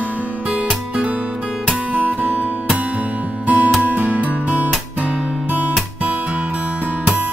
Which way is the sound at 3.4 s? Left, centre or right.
Right.